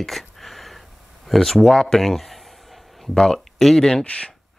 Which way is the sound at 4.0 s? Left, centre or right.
Left.